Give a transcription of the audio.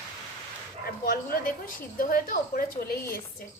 আর বলগুলো দেখুন সিদ্ধ হয়ে তো ওপরে চলেই এসছে।